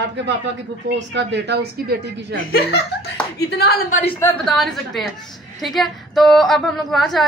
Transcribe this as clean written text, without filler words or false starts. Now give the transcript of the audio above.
आपके पापा की फुप्पो, उसका बेटा, उसकी बेटी की शादी है। इतना लंबा रिश्ता बता नहीं सकते हैं, ठीक है। तो अब हम लोग वहां जा।